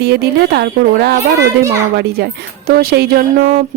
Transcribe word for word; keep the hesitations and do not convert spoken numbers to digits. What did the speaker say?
দিয়ে দিলে তারপর ওরা আবার ওদের মামা বাড়ি যায়। তো সেই জন্য।